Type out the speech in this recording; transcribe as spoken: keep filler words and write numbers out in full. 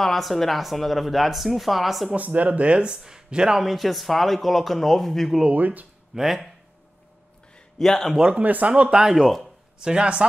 Falar a aceleração da gravidade. Se não falar, você considera dez. Geralmente eles falam e colocam nove vírgula oito, né? E a, bora começar a anotar aí, ó. Você já sabe.